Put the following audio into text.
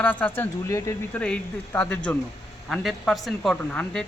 যারা চাচ্ছেন জুলিয়েটের ভিতরে, এই তাদের জন্য 100% কটন, 100।